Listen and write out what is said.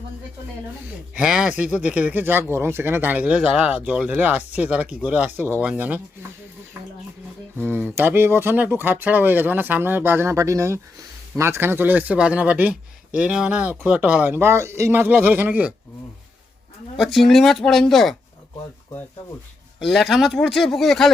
হ্যাঁ, সেই তো দেখে দেখে যা গরম, সেখানে দাঁড়িয়ে দাঁড়িয়ে যারা জল ঢেলে আসছে তারা কী করে আসছে ভগবান জানে। তারপরে এবছর না একটু খাপছাড়া হয়ে গেছে, মানে সামনে বাজনা পাটি নেই, মাঝখানে চলে এসেছে বাজনা পাটি, এই না মানে খুব একটা ভালো হয়নি। বা এই মাছগুলো ধরেছে নাকি? ও চিংড়ি মাছ পড়েনি তো? কয়েকটা বলছি। ল্যাঠা মাছ পড়ছে পুকুরে খালে।